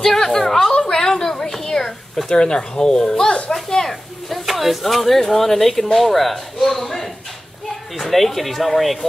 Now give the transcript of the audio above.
They're all around over here. But they're in their holes. Look, right there. There's one. Oh, there's one, a naked mole rat. He's naked. He's not wearing any clothes.